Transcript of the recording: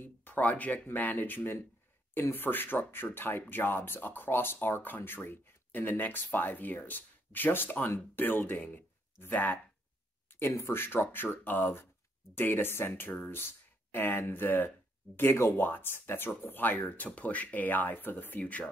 Project management, infrastructure type jobs across our country in the next 5 years, just on building that infrastructure of data centers and the gigawatts that's required to push AI for the future.